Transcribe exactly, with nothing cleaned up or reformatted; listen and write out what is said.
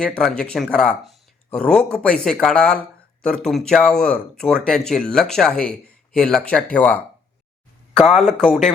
Transaction करा. रोख पैसे काढाल तर तुमच्यावर चोरट्यांचे लक्ष आहे, हे लक्षात ठेवा. काल कवठे.